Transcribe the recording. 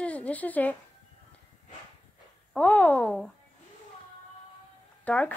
This is it. Oh, Dark.